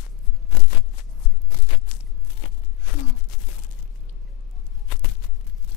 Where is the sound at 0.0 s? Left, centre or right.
Left.